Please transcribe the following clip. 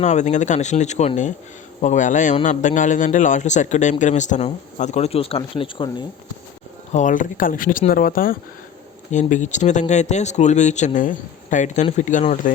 ఆ విధంగా అయితే కనెక్షన్లు ఇచ్చుకోండి. ఒకవేళ ఏమన్నా అర్థం కాలేదంటే లాస్ట్లో సర్క్యూట్ డయాగ్రామ్ ఇస్తాను, అది కూడా చూసి కనెక్షన్ ఇచ్చుకోండి. హోల్డర్కి కనెక్షన్ ఇచ్చిన తర్వాత నేను బిగించిన విధంగా అయితే స్క్రూలు బిగించండి, టైట్గానే ఫిట్గానే ఉంటుంది.